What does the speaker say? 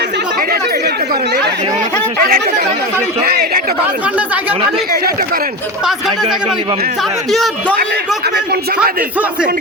এটা একটু করেন, এটা একটু করেন। হ্যাঁ, এটা একটু করেন। 5 ঘন্টা জায়গার মালিক। এটা একটু করেন। 5 ঘন্টা জায়গার মালিক, যাবতীয় দলিল ডকুমেন্ট সব কিছু আছে।